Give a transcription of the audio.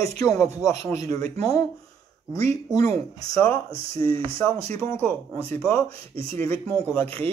Est-ce qu'on va pouvoir changer de vêtements? Oui ou non? Ça, on ne sait pas encore. On ne sait pas. Et si les vêtements qu'on va créer,